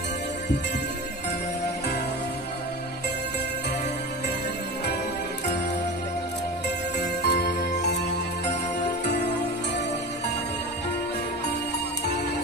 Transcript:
(no speech)